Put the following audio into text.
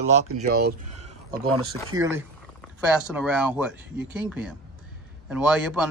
Locking jaws are going to securely fasten around what? Your kingpin. And while you're up